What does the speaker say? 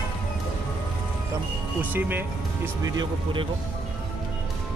तो हम उसी में इस वीडियो को पूरे को।